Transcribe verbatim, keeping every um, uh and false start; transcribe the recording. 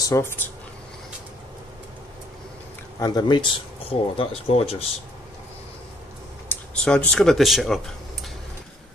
Soft. And the meat, oh, that is gorgeous. So I'm just gonna dish it up.